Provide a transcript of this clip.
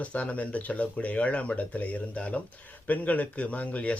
ஸ்தானம் என்று சொல்லக்கூடிய 7ஆம் இடத்துல இருந்தாலும் பெண்களுக்கு மாங்கல்ய